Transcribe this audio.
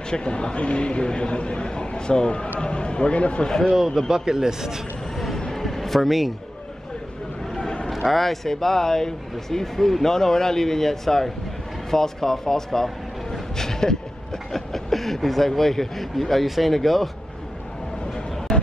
Chicken, that's what you eat here in Jamaica. So we're gonna fulfill the bucket list for me. All right, say bye. Receive food. No, no, we're not leaving yet. Sorry. False call, false call. He's like, wait, are you saying to go?